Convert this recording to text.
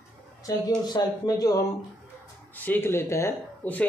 Check your self में जो हम सीख लेते हैं उसे।